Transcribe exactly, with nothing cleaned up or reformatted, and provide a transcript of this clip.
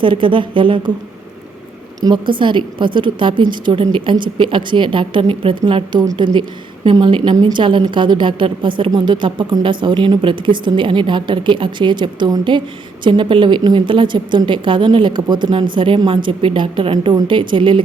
సరే కదా, ఎలాగో ఒక్కసారి పసరు తాపించి చూడండి అని చెప్పి అక్షయ డాక్టర్ని బ్రతిమలాడుతూ ఉంటుంది. మిమ్మల్ని నమ్మించాలని కాదు డాక్టర్, పసరు మందు తప్పకుండా శౌర్యను బ్రతికిస్తుంది అని డాక్టర్కి అక్షయ చెప్తూ ఉంటే, చిన్నపిల్లవి నువ్వు ఇంతలా చెప్తుంటే కాదనలేకపోతున్నాను, సరే అమ్మా అని చెప్పి డాక్టర్ అంటూ ఉంటే చెల్లెలి.